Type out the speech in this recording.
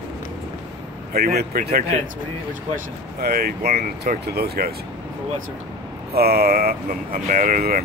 Are you with Protected? It depends. What do you mean? What's your question? I wanted to talk to those guys. For what, sir? A matter that I'm